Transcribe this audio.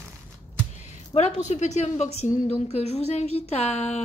Voilà pour ce petit unboxing. Donc je vous invite à